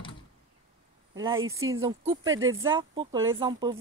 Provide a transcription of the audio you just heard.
Là, ici, ils ont coupé des arbres pour que les gens peuvent.